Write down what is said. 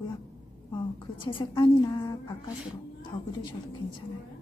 그 채색 안이나 바깥으로 더 그리셔도 괜찮아요.